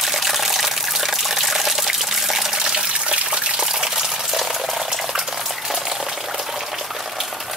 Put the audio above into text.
(no speech)